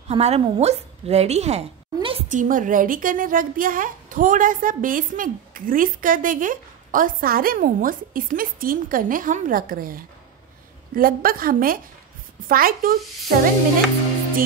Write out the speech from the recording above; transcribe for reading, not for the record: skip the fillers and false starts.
हमारा मोमोज रेडी है। हमने स्टीमर रेडी करने रख दिया है। थोड़ा सा बेस में ग्रीस कर देंगे और सारे मोमोज इसमें स्टीम करने हम रख रहे हैं। लगभग हमें 5 to 7 minutes steam.